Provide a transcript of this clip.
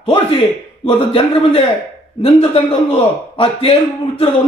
ತೋರಿಸಿ ಇವತ್ತು ಜನರ ಮುಂದೆ ನಿಂತಿರ್ತಕ್ಕಂಥ ಒಂದು ಆ ತೇರು ಬಿದ್ದಿರೋದು.